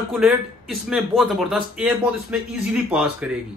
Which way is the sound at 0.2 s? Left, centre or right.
Centre.